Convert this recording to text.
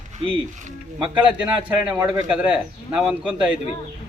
ಈ ಮಕ್ಕಳ ದಿನಾಚರಣೆ ಮಾಡಬೇಕಾದ್ರೆ ನಾವು ಅಂದ್ಕೊತಾ ಇದ್ವಿ.